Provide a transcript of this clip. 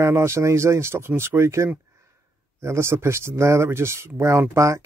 Nice and easy and stops them squeaking. Yeah, that's the piston there that we just wound back.